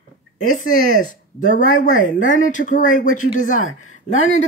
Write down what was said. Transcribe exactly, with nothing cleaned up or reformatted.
It says, the right way, learning to create what you desire. Learning to